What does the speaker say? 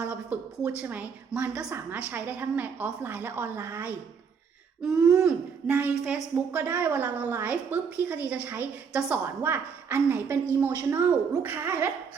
เราไปฝึกพูดใช่ไหม มันก็สามารถใช้ได้ทั้งในออฟไลน์และออนไลน์ ใน Facebook ก็ได้เวลาเราไลฟ์ปุ๊บพี่คดีจะใช้จะสอนว่าอันไหนเป็น emotional ลูกค้าเห็นไหม